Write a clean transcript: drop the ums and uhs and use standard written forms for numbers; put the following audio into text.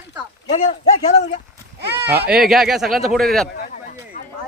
हा, ए घ्या घ्या, सगळ्यांचा फोटो येतात.